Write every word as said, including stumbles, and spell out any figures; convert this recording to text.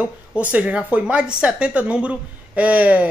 Ou seja, já foi mais de setenta números é,